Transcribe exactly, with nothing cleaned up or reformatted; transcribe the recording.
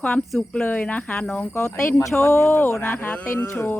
ความสุขเลยนะคะ น้องก็เต้นโชว์นะคะ เต้นโชว์